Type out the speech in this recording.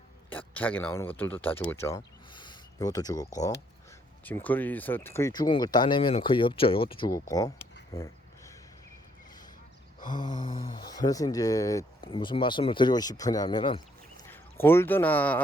약하게 나오는 것들도 다 죽었죠. 이것도 죽었고, 지금 거기서 거의 죽은 걸 따내면은 거의 없죠. 이것도 죽었고. 예. 그래서 이제 무슨 말씀을 드리고 싶으냐면은 골드나.